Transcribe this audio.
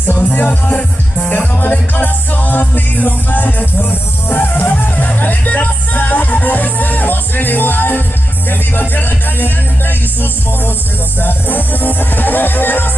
Son de honor, que roban el corazón y lo pagan con amor. Caliente no sabe, es hermoso igual, que viva tierra caliente y sus modos de gozar.